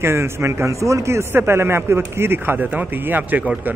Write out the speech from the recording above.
Instrument console की। उससे पहले मैं आपको एक की दिखा देता हूँ, तो ये आप चेकआउट कर।